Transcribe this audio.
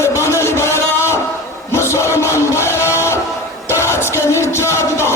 বাঙালি ভাইয়েরা, মুসলমান ভাইয়েরা, তারা আজকে নির্যাতিত।